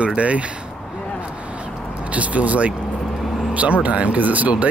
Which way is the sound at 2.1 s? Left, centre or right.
Right.